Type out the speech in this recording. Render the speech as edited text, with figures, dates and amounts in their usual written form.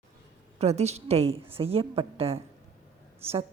பிரதிஷ்டை செய்யப்பட்ட.